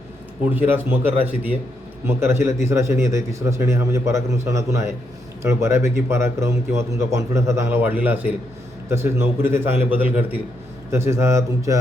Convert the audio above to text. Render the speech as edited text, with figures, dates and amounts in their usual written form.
पुढची रास मकर राशीत आहे. मकर राशीला तिसरा शनी येत आहे. तिसरा शनी हा म्हणजे पराक्रम स्थानातून आहे, त्यामुळे बऱ्यापैकी पराक्रम किंवा तुमचा कॉन्फिडन्स हा चांगला वाढलेला असेल. तसेच नोकरीते चांगले बदल घडतील. तसेच हा तुमच्या.